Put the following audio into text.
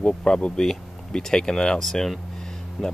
We'll probably be taking that out soon. And that